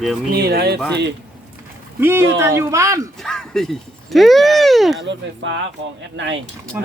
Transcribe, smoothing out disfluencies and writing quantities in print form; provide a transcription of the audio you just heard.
นี่นะ FC มีอยู่แต่อยู่บ้าน รถไฟฟ้าของแอดไน